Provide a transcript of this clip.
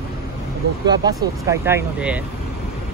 僕はバスを使いたいので、